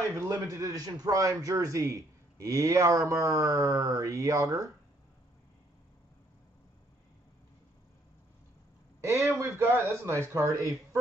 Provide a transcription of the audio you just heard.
Limited edition prime jersey, Jaromir Jagr. And we've got, that's a nice card, a